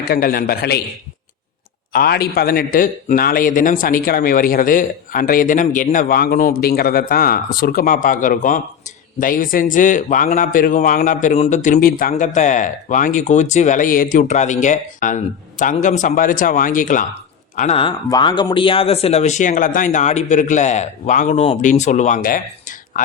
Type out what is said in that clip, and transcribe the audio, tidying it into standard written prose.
வணக்கங்கள் நண்பர்களே. ஆடி 18 நாளைய தினம் சனிக்கிழமை வருகிறது. அன்றைய தினம் என்ன வாங்கணும் அப்படிங்கிறத தான் சுருக்கமாக பார்க்க இருக்கோம். தயவு செஞ்சு வாங்கினா பெருகும் வாங்கினா பெருகுன்ட்டு திரும்பி தங்கத்தை வாங்கி குவிச்சு விலையை ஏற்றி விட்றாதீங்க. தங்கம் சம்பாரிச்சா வாங்கிக்கலாம், ஆனால் வாங்க முடியாத சில விஷயங்களை தான் இந்த ஆடி பெருக்கில் வாங்கணும் அப்படின்னு சொல்லுவாங்க.